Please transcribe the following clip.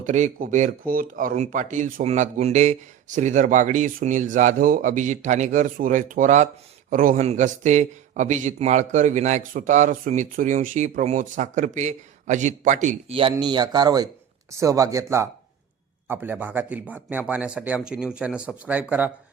धोत्रे, कुबेर खोत, अरुण पाटील, सोमनाथ गुंडे, श्रीधर बागडी, सुनील जाधव, अभिजित ठाणेकर, सूरज थोरात, रोहन गस्ते, अभिजित माळकर, विनायक सुतार, सुमित सूर्यवंशी, प्रमोद साखरपे, अजित पाटील यांनी या कारवाईत सहभाग घेतला. आपल्या भागातील बातम्या पाहण्यासाठी आमचे news channel subscribe करा.